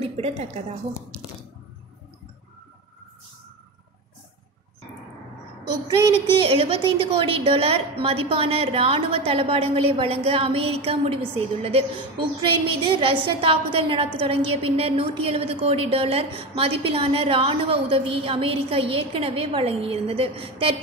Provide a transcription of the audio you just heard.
குறிப்பிடத்தக்கதாகும். உக்ரைனுக்கு 75 கோடி டாலர் மதிப்பான இராணுவ தளபாடங்களை வழங்க அமெரிக்கா முடிவு செய்துள்ளது. உக்ரைன் மீது ரஷ்யா தாக்குதல் நடத்த தொடங்கிய பின்னர் 170 கோடி டாலர் மதிப்பிலான இராணுவ உதவியை அமெரிக்கா ஏற்கனவே வழங்கியிருந்தது.